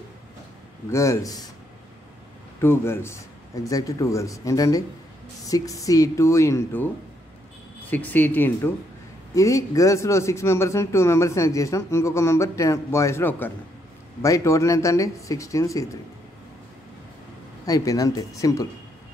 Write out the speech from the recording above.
Girls, two girls, exact two girls. ఏంటండి? 6C2 into 6C2 into ఇది గర్ల్స్లో six members నుంచి two members select చేసినాం, ఇంకొక మెంబర్ 10 బాయ్స్లో ఒక్కరిని, బై టోటల్ ఎంత అండి? 16 C3. అయిపోయింది, అంతే, సింపుల్.